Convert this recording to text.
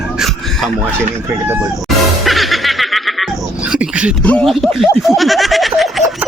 Kamukha siya ng Incredible Hulk. Incredible, incredible.